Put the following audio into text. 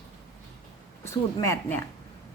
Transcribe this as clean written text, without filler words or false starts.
สูตร matte เนี่ย